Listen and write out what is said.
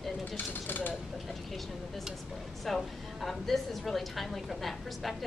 In addition to the education in the business world. So this is really timely from that perspective.